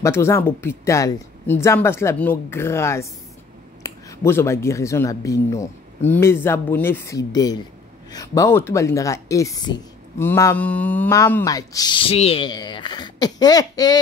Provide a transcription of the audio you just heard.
Bato boza na bopital, Nzambe asala bino grâce, bozwa baguérison na bino. Mes abonnés fidèles, baoyo to balingaka ese mama matière.